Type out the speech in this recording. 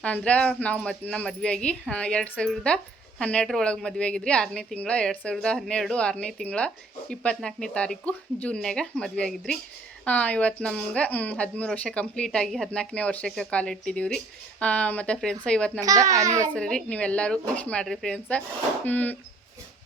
ಅಂದ್ರೆ ನಾವು ನಮ್ಮ ಮದುವೆಯಾಗಿ 2012ರೊಳಗೆ ಮದುವೆ ಆಗಿದ್ರಿ. 6ನೇ ತಿಂಗಳ, 2012 6ನೇ ತಿಂಗಳ 24ನೇ ತಾರೀಕು ಜೂನ್ಯಾಗ ಮದುವೆ ಆಗಿದ್ರಿ. ಇವತ್ತು ನಮ್ಗೆ 13 ವರ್ಷ ಕಂಪ್ಲೀಟಾಗಿ 14ನೇ ವರ್ಷಕ್ಕೆ ಕಾಲಿಟ್ಟಿದ್ದೀವಿ ರೀ. ಮತ್ತು ಫ್ರೆಂಡ್ಸ, ಇವತ್ತು ನಮ್ದು ಆ್ಯನಿವರ್ಸರಿ ರೀ. ನೀವೆಲ್ಲರೂ ವಿಶ್ ಮಾಡಿರಿ ಫ್ರೆಂಡ್ಸ.